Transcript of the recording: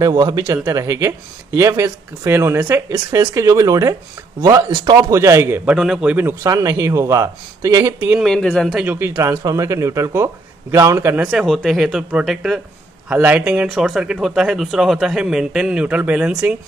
है वह भी चलते रहेंगे। ये फेज फेल होने से इस फेज के जो भी लोड है वह स्टॉप हो जाएंगे, बट उन्हें कोई भी नुकसान नहीं होगा। तो यही तीन मेन रीजन थे जो कि ट्रांसफार्मर के न्यूट्रल को ग्राउंड करने से होते हैं। तो protect lightning and short circuit होता है, दूसरा होता है maintain neutral balancing.